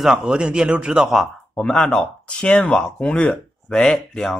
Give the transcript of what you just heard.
算额定电流值的话，我们按照千瓦功率为2。